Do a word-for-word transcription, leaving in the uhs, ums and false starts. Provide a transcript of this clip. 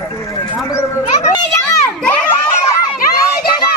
Jai Jagan! Jai Jagan!